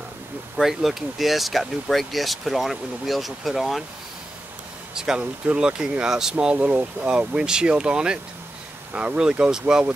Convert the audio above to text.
Great looking disc, got new brake discs put on it when the wheels were put on. It's got a good looking small little windshield on it. Really goes well with